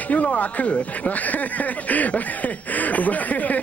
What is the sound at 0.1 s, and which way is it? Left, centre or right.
Speech, left.